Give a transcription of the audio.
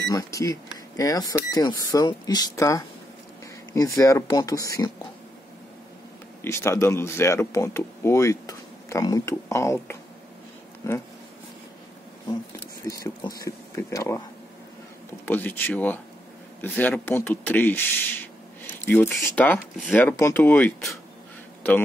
Aqui, essa tensão está em 0.5. Está dando 0.8, está muito alto, né? Vamos ver se eu consigo pegar lá. Tô positivo, ó, 0.3 e outro está 0.8. Então